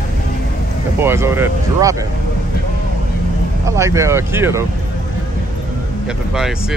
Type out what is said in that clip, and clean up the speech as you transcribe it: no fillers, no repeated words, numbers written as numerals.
That boy's over there dropping. I like that Kia though. Got the thing sitting.